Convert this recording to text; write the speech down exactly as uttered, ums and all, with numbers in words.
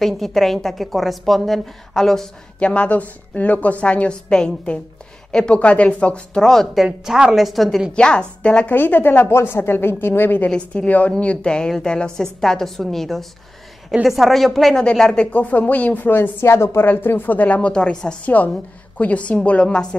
veinte y treinta, que corresponden a los llamados locos años veinte. Época del foxtrot, del charleston, del jazz, de la caída de la bolsa del veintinueve y del estilo New Deal de los Estados Unidos. El desarrollo pleno del Art Deco fue muy influenciado por el triunfo de la motorización, cuyo símbolo más